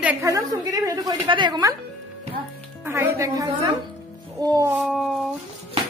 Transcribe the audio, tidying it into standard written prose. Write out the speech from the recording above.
দেখাই যাম চুমকি, ভিডিঅ'টো কৰি দিবা দেই অকণমান। হাঁহি দেখাই যাম। অ।